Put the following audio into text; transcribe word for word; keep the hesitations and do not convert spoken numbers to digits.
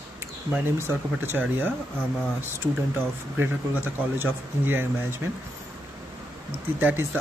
My name is Arka Bhattacharya. I'm a student of Greater Kolkata College of Engineering Management. That is the